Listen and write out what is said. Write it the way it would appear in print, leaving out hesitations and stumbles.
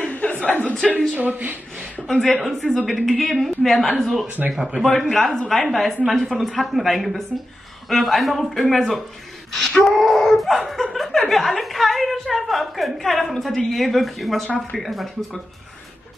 Das waren so Chili-Schoten. Und sie hat uns die so gegeben. Wir haben alle so, Snackpaprika. Wollten gerade so reinbeißen. Manche von uns hatten reingebissen. Und auf einmal ruft irgendwer so: Stopp! Weil wir alle keine Schärfe abkönnen. Keiner von uns hatte je wirklich irgendwas Scharfes gegessen. Warte, ich muss kurz.